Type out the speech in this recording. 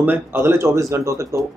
में अगले 24 घंटों तक तो।